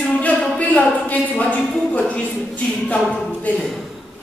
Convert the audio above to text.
Yexus nyob rau peb los txuj kev txhum Vajtswv pub kom Tswv Yexus cig tau rau peb le.